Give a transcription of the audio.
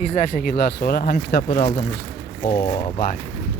İzlersek yıllar sonra hangi kitapları aldığımız. Oo bak.